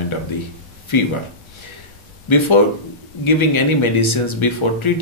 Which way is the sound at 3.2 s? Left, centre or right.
Left.